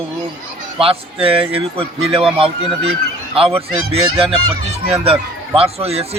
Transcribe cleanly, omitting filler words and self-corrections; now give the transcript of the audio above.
Pass કે એવી કોઈ ફી લેવામાં આવતી નથી. આ વર્ષે 2025ની અંદર 1280.